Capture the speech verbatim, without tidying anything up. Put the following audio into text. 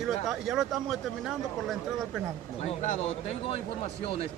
Y lo está, ya lo estamos determinando por la entrada al penal. Magistrado, tengo informaciones.